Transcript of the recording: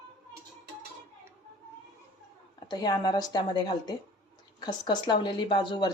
आता हे अनारस त्यामध्ये घालते. खसखस लावलेली बाजू.